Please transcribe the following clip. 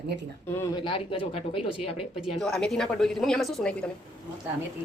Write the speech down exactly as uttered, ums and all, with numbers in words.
મેથીના. હમ એટલે આ રીતના જો ઘાટો કર્યો છે આપણે ભજીયા. તો આ મેથીના પણ ડોઈ દીધું. મમ્મી, આમાં શું શું નાખ્યું તમે? મરચાં, મેથી.